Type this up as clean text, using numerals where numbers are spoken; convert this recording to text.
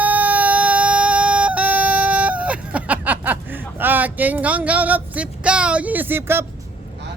เก่งของเขาครับ 19-20 ครับ